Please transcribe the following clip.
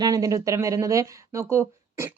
ആണ് ഇതിന്റെ ഉത്തരം വരുന്നത്. നോക്കൂ.